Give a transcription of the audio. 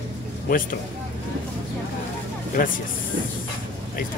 Vuestro. Gracias. Ahí está.